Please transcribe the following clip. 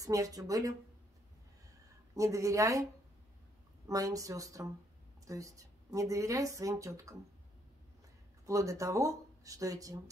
Смертью были. Не доверяй моим сестрам, то есть не доверяй своим теткам. Вплоть до того, что эти